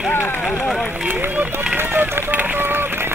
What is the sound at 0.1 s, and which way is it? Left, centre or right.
Run, left.